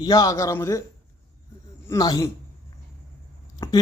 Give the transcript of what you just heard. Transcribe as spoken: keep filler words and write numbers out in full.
या आगारामध्ये नाही.